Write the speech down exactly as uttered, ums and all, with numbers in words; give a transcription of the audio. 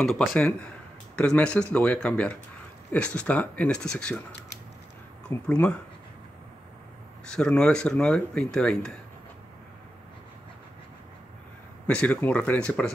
Cuando pasen tres meses lo voy a cambiar. Esto está en esta sección. Con pluma cero nueve cero nueve veinte veinte. Me sirve como referencia para